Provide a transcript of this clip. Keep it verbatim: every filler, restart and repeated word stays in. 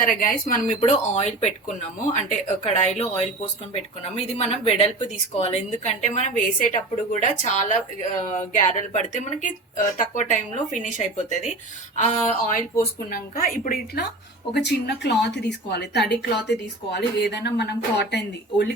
సరే గైస్, మనం ఇప్పుడు ఆయిల్ పెట్టుకున్నాము. అంటే కడాయిలో ఆయిల్ పోసుకొని పెట్టుకున్నాము. ఇది మనం వెడల్పు తీసుకోవాలి, ఎందుకంటే మనం వేసేటప్పుడు కూడా చాలా గ్యారెలు పడితే మనకి తక్కువ టైంలో ఫినిష్ అయిపోతుంది. ఆ ఆయిల్ పోసుకున్నాక ఇప్పుడు ఇట్లా ఒక చిన్న క్లాత్ తీసుకోవాలి, తడి క్లాత్ తీసుకోవాలి. ఏదైనా మనం కాటన్ది, ఓన్లీ.